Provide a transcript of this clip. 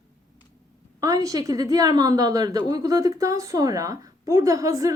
Aynı şekilde diğer mandalları da uyguladıktan sonra burada hazır.